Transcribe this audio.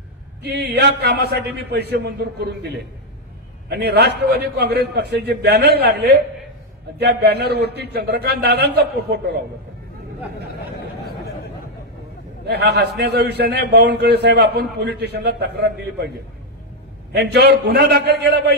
की या कामासाठी मी पैसे मंजूर करून दिले आणि राष्ट्रवादी काँग्रेस पक्षाचे बॅनर लागले आणि त्या बॅनरवरती चंद्रकांत दादांचा फोटो लावला. नाही, हा हसण्याचा विषय नाही. बावनकुळे साहेब, आपण पोलीस स्टेशनला तक्रार दिली पाहिजे, यांच्यावर गुन्हा दाखल केला पाहिजे.